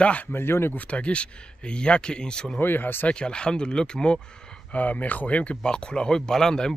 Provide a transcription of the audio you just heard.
10 миллиони гуфтагиш яке инсонҳое ҳастанд, ки алҳамдулилло, ки мо мехоҳем, ки ба қуллаҳои баланд.